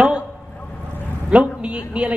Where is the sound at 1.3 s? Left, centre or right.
Right.